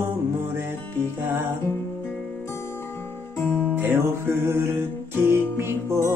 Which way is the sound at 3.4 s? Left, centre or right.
Centre.